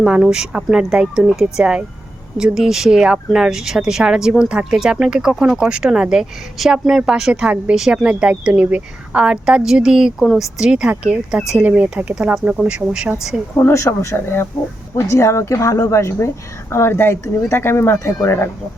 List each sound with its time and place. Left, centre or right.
0.0 s speech: centre
12.1 s speech: centre
13.6 s speech: left
13.8 s a woman's voice: left
16.7 s speech: left